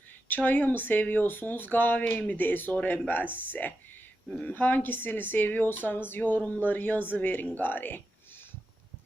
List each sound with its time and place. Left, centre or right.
0.3 s speech: left